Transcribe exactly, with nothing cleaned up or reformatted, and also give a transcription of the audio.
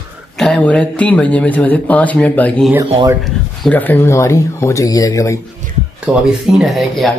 Time हो रहा है तीन बजने में से वैसे पाँच मिनट बाकी हैं और गुड आफ्टरनून हमारी हो चुकी है भाई। तो अभी सीन ऐसा है कि।